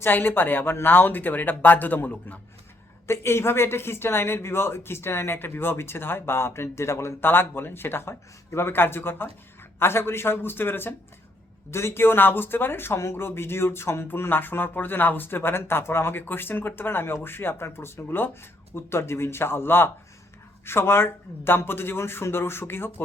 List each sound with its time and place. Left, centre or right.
0.0 s speech: left
3.1 s speech: left